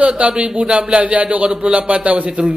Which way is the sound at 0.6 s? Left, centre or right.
Right.